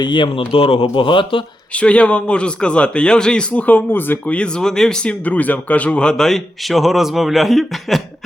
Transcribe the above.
Приємно, дорого, багато. Що я вам можу сказати? Я вже і слухав музику, і дзвонив всім друзям. Кажу, вгадай, з чого розмовляю.